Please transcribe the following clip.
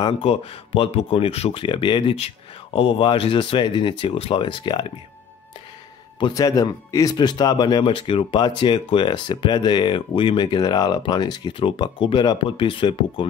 Stanko, potpukovnik Šukrija Bijedić. Ovo važi za sve jedinice Jugoslovenske armije. Pod 7. Ispred štaba nemačke grupacije koja se predaje u ime generala planinskih trupa Kublera potpisuje pukovnik.